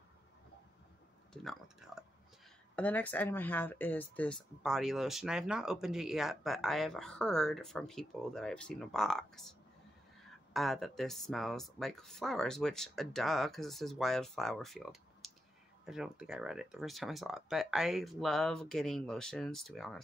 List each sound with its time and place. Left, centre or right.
1.3 s speech: centre